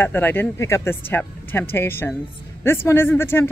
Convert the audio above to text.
That I didn't pick up this Temptations. This one isn't the Temptations.